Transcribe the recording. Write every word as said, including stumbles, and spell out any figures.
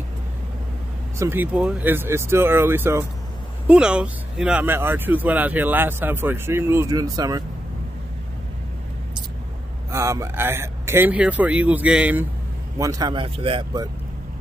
Some people. It's, it's still early, so who knows? You know, I met R-Truth when I was here last time for Extreme Rules during the summer. Um, I came here for Eagles game one time after that, but.